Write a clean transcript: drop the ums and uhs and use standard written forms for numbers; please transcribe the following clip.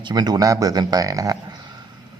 คลิปมันดูน่าเบื่อเกินไปนะฮะ